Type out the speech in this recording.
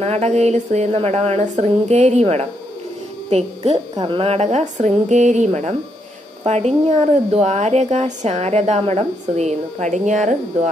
കർണാടകയിൽ സ്ഥിതി ചെയ്യുന്ന മഠമാണ് ശൃംഗേരി മഠം. തെക്ക് കർണാടക ശൃംഗേരി മഠം. പടിഞ്ഞാറ് ദ്വാരക ശാരദാ മഠം സ്ഥിതി ചെയ്യുന്നു. പടിഞ്ഞാറ്.